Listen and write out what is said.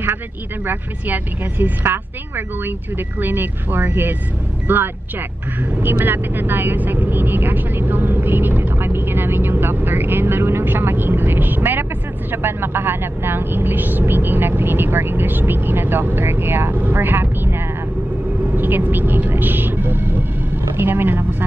Haven't eaten breakfast yet because he's fasting. We're going to the clinic for his blood check. Okay, malapit na tayo sa clinic. Actually, itong clinic nito, kaibigan namin yung doctor and marunong siya mag-English. Mahirap kasi sa Japan makahanap ng English-speaking na clinic or English-speaking na doctor. Kaya we're happy na he can speak English. Hindi namin alam kung saan.